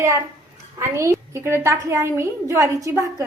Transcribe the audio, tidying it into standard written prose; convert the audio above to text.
तयार. आणि इकडे टाकली आहे मी ज्वारीची भाकर.